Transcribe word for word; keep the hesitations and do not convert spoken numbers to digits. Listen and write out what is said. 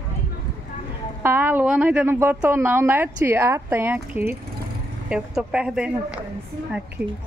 Ah, a Luana ainda não botou não, né, tia? Ah, tem aqui. Eu que tô perdendo aqui.